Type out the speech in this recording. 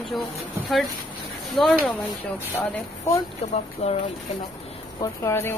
Third floor-o man·jok, da·ode fourth-gipa floor-o gnok. Fourth floor-ode.